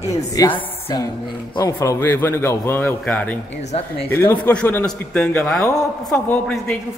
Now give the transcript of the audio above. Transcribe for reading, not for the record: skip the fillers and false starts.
Exatamente. Vamos falar, o Evânio Galvão é o cara, hein? Exatamente. Ele não ficou chorando as pitangas lá, oh, por favor, presidente, não.